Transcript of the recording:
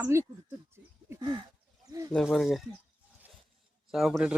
இந்த பாருங்க, சாப்பிட்டுட்டு.